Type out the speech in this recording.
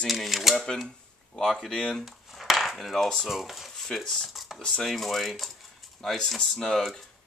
In your weapon, lock it in, and it also fits the same way, nice and snug.